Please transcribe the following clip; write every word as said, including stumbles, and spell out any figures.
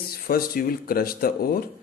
First you will crush the ore.